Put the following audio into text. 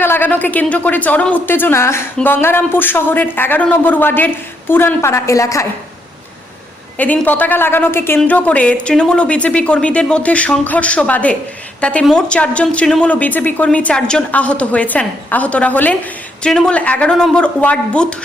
লাগানোকে কেন্দ্র করে চরম উত্তেজনা গঙ্গারামপুর শহরের 11 নম্বর ওয়ার্ডের পুরানপাড়া এলাকায়। এদিন পতাকা লাগানোকে কেন্দ্র করে তৃণমূল ও বিজেপি কর্মীদের মধ্যে সংঘর্ষ বাধে। তাতে মোট 4 জন তৃণমূল ও বিজেপি কর্মী 4 জন আহত হয়েছেন। আহতরা হলেন তৃণমূল 11 নম্বর ওয়ার্ড বুথ।